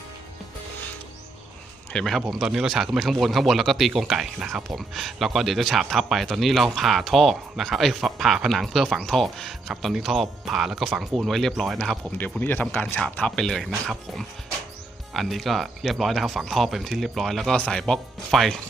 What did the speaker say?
เห็นไหมครับผมตอนนี้เราฉาบขึ้นไปข้างบนข้างบนแล้วก็ตีกรงไก่นะครับผมแล้วก็เดี๋ยวจะฉาบทับไปตอนนี้เราผ่าท่อนะครับเอ้ยผ่าผนังเพื่อฝังท่อครับตอนนี้ท่อผ่าแล้วก็ฝังปูนไว้เรียบร้อยนะครับผมเดี๋ยวพรุ่งนี้จะทำการฉาบทับไปเลยนะครับผม อันนี้ก็เรียบร้อยนะครับฝังท่อไปเป็นที่เรียบร้อยแล้วก็ใส่บล็อกไฟ